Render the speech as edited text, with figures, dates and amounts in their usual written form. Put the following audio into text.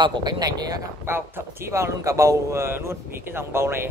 Bao của cánh lành đấy, bao thậm chí bao luôn cả bầu luôn, vì cái dòng bầu này.